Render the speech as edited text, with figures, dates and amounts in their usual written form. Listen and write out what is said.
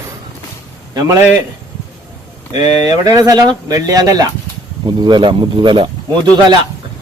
നമ്മള് എവിടെയാണ് സ്ഥലം? വെള്ളിയാങ്കല്ല, മുതുതല. മുതുതല.